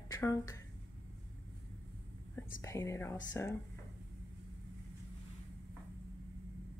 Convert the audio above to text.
Trunk. That's painted also.